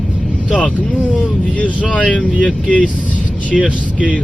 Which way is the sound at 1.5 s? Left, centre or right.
Left.